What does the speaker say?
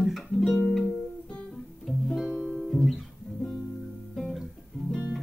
(no speech)